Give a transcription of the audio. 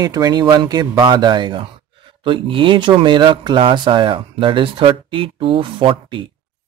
21 के बाद आएगा। तो ये जो मेरा क्लास आया that is 30 to 40।